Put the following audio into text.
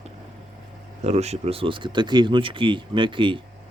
Хороші присоски. Такий гнучкий, м'який.